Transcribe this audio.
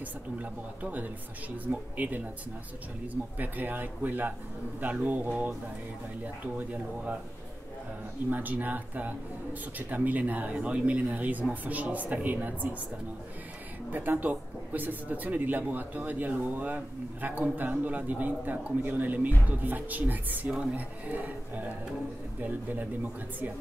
È stato un laboratorio del fascismo e del nazionalsocialismo per creare quella da loro, dagli attori di allora, immaginata società millenaria, no? Il millenarismo fascista e nazista, no? Pertanto questa situazione di laboratorio di allora, raccontandola, diventa, come dire, un elemento di vaccinazione della democrazia.